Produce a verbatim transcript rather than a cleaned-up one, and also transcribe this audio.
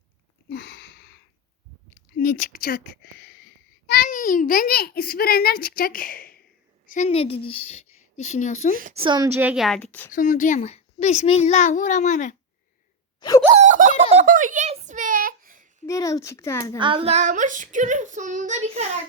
Ne çıkacak? Yani bence Süper Ender çıkacak. Sen ne düş- düşünüyorsun? Sonuncuya geldik. Sonuncuya mı? Bismillahirrahmanirrahim. Yes be. Daryl çıktı arkadaşlar. Allah'ıma şükür, sonunda bir karakter.